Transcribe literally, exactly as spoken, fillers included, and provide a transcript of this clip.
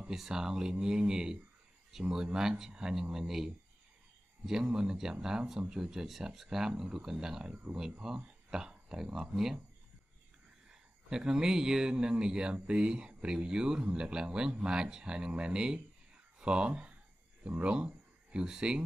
ភាសាអង់គ្លេសងាយងាយជាមួយ much ហើយនិង many។ អញ្ចឹងមុននឹងចាប់ដើមសូមជួយចុច Subscribe និងរូបកណ្ដឹងឲ្យគ្រូមួយផងតោះទៅទាំងអស់គ្នា។នៅក្នុងនេះយើងនឹងនិយាយអំពី preview រំលឹកឡើងវិញ much ហើយនិង many form ទម្រង់ using។